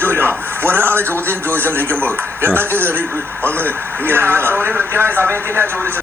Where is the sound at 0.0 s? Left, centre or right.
Right.